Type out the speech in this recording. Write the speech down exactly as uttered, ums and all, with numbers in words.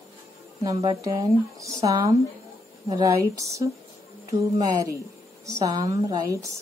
Number ten, Sam writes to Mary. Sam writes.